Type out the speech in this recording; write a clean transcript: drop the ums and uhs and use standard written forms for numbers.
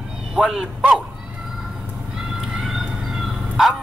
والبول.